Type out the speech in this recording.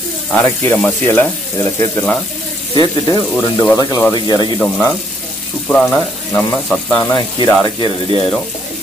அரைக்கீரை மசியலை இதில் சேர்த்துடலாம். சேர்த்துட்டு ஒரு 2 வதக்கல் வதக்கி இறக்கிட்டோம்னா சூப்பரான நம்ம சத்தான கீரை அரைக்கீரை ரெடி ஆயிரும்.